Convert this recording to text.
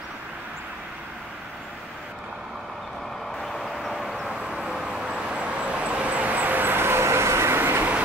(no speech)